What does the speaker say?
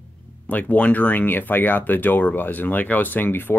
Like wondering if I got the Doverbuzz. And like I was saying before,